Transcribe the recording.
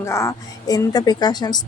ఎంత ప్రికాషన్స్.